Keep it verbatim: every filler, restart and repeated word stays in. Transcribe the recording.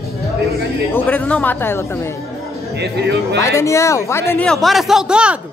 O Breno não mata ela também. Vai, Daniel, vai, Daniel, bora, soldado!